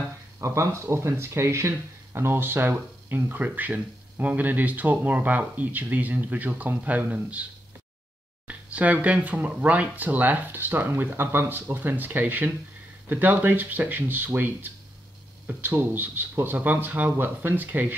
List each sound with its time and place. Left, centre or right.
0.4 s speech: right; by 7.4 s centre
8.5 s speech: centre
15.9 s speech: right